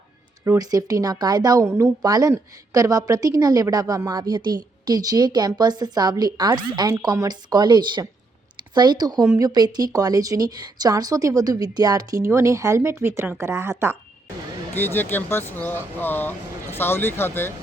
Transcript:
Road સેફટીના કાયદાઓનું પાલન કરવા પ્રતિજ્ઞા લેવડાવવામાં આવી હતી. કે જે campus, Savli arts and commerce college સહિત હોમિયોપેથી કોલેજની 400થી વધુ વિદ્યાર્થીનીઓને હેલ્મેટ વિતરણ કરાયા હતા. કે જે કેમ્પસ સાવલી ખાતે.